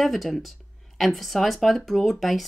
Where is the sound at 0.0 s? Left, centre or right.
Centre.